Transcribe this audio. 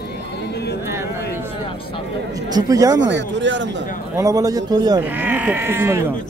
Jupigami? 4,5dan. Ona bolaga 4,5, 9 million.